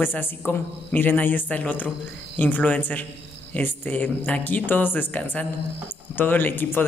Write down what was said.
Pues así como, miren, ahí está el otro influencer. Aquí todos descansando, todo el equipo.